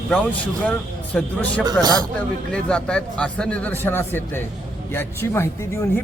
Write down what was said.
Brown sugar सदृश्य पदार्थ विकले जात आहेत असं निदर्शनास येत आहे. याची माहिती देऊनही.